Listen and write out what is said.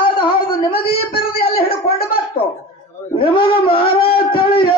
ಹೌದು ಹೌದು, ನಿಮಗೆ ಈ ಬಿರುದು ಎಲ್ಲಿ ಹಿಡ್ಕೊಂಡು ಬಂತು? ನಿಮಗ ಮಹಾರಾಜ.